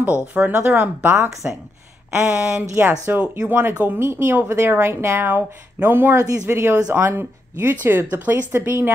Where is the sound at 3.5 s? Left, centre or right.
Right.